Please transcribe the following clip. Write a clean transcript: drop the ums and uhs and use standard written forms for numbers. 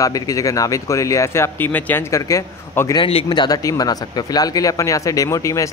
साबिर की जगह नाविद को ले लिया। ऐसे आप टीम में चेंज करके और ग्रैंड लीग में ज़्यादा टीम बना सकते हो। फिलहाल के लिए अपन यहाँ से डेमो टीम है।